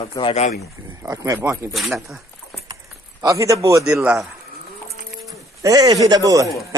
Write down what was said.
Aquela galinha. Olha como é bom aqui, né? Tá? A vida boa dele lá. Ei, vida boa.